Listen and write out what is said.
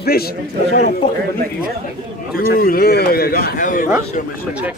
Bitch. That's why I don't fucking believe you. Dude, look, I got hella Huh?